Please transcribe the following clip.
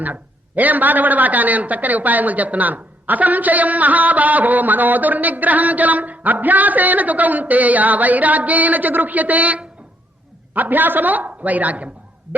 అన్నాడు. ఏం బాధపడబాక, నేను చక్కని ఉపాయములు చెప్తున్నాను. అసంశయం మహాబాహో మనో దుర్నిగ్రహం చలం అభ్యాసేన తు కౌంతేయ వైరాగ్యేన చ గృహ్యతే. అభ్యాసము వైరాగ్యం.